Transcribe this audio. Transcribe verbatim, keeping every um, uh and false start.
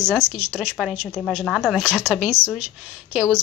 Que de transparente não tem mais nada, né? Que já tá bem sujo. Que eu uso.